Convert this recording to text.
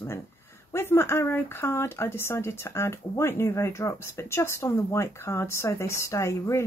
With my arrow card, I decided to add white Nuvo drops, but just on the white card so they stay really